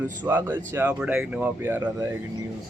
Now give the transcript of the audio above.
સ્વાગત છે આપણા એક નવા પ્યારા એક ન્યૂઝ.